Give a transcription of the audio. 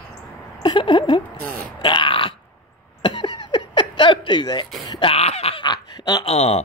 Ah. Don't do that. Uh-uh.